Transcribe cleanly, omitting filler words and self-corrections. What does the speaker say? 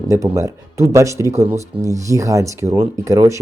Не помер. Тут, бачите, Ріко наносить мені гігантський урон, і, коротше,